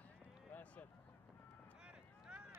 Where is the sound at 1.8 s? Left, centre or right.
Centre.